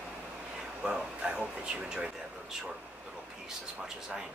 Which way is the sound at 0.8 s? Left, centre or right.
Right.